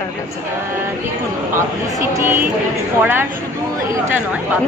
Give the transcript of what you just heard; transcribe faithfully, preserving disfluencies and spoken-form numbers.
দেখুন, পাবলিসিটি করার শুধু এটা নয়।